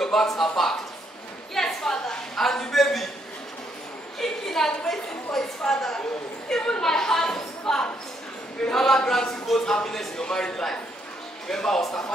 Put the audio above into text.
Your bags are packed. Yes, Father. And the baby? Kicking and waiting for his father. Even my heart is packed. May Allah grant you both happiness in your married life. Remember, Ostafar.